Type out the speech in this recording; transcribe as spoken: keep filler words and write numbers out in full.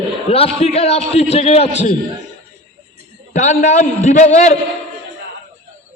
রাত্রিকে রাত্রি জেগে যাচ্ছে, তার নাম দিবাকর।